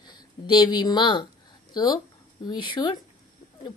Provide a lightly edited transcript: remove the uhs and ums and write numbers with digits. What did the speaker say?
Devi Ma. So we should